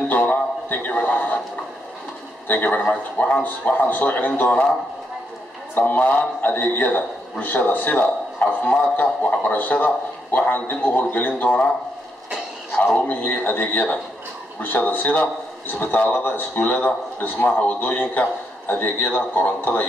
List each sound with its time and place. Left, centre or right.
0.1 s a sound: left
2.4 s a man's voice: left
5.8 s a man's voice: left
12.7 s a man's voice: centre
13.0 s a man's voice: left